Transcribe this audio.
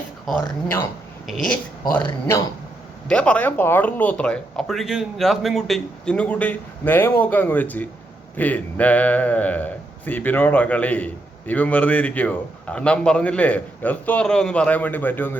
Or no? Yes or no? ഇതേ പറയാൻ പാടുള്ളൂ അത്രേ. അപ്പോഴേക്കും ജാസ്മിൻ കുട്ടി ചിന്നുകുട്ടി നിയമമൊക്കെ അങ്ങ് വെച്ച്. പിന്നെ സിബിനോടോ കളി, സിബിൻ വെറുതെ ഇരിക്കുവോ? അണ്ണൻ പറഞ്ഞില്ലേ yes or no എന്ന് പറയാൻ വേണ്ടി പറ്റുമെന്ന്.